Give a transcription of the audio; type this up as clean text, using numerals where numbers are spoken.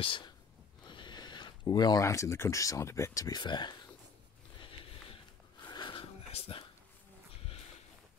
We are out in the countryside a bit, to be fair. There's the